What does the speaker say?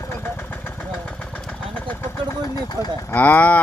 આને કઈ પકડવું જ નહીં પડે. હા.